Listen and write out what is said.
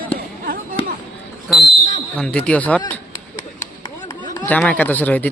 এখন দ্বিতীয় শট জামা একাদশের হয়ে।